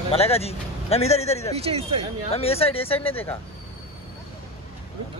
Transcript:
मलाइका जी ma'am इधर इधर इधर पीछे इस साइड। मैम ये साइड नहीं देखा।